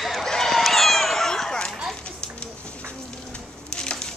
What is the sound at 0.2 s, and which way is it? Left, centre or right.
Run, centre.